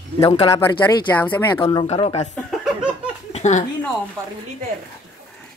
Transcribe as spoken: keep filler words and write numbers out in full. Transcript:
Daun kelapa rica-rica, maksudnya kaun rongkarokas. Nino empat ribu liter.